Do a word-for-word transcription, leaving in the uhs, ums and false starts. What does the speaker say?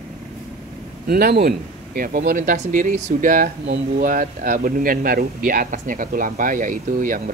Namun, ya, pemerintah sendiri sudah membuat uh, bendungan baru di atasnya Katulampa, yaitu yang